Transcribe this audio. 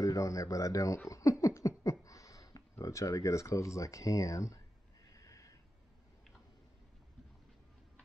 It on there, but I don't. I'll try to get as close as I can.